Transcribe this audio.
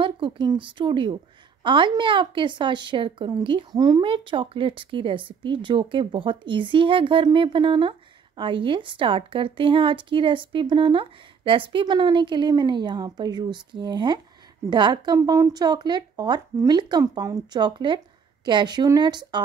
Cooking studio. आज मैं आपके साथ शेयर करूंगी होममेड चॉकलेट्स की रेसिपी, जो कि बहुत इजी है घर में बनाना। आइए स्टार्ट करते हैं आज की रेसिपी बनाना। रेसिपी बनाने के लिए मैंने यहाँ पर यूज़ किए हैं dark compound chocolate और milk compound chocolate, cashew nuts।